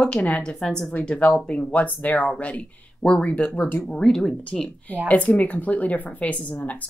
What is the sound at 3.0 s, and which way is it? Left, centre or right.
Speech, centre.